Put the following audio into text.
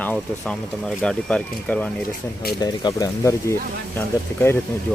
આવો તો સામે તમારે ગાડી પાર્કિંગ કરવાની રહેશે. હવે ડાયરેક્ટ આપણે અંદર જઈએ, અંદરથી કઈ રીતનું જોવા.